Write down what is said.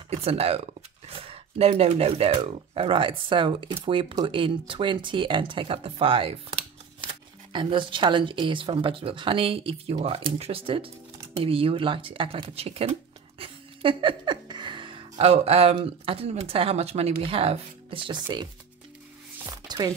It's a no. No, no, no, no. All right, so if we put in 20 and take out the 5. And this challenge is from Budget with Honey. If you are interested, maybe you would like to act like a chicken. Oh, I didn't even tell how much money we have. Let's just see. 20.